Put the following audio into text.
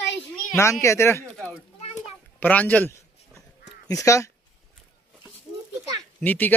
नाम क्या है तेरा? प्रांजल। इसका? नीतिका।